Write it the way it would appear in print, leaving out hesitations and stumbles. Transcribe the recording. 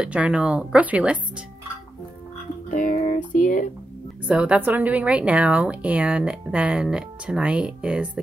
Journal grocery list. There, see it? So that's what I'm doing right now. And then tonight is the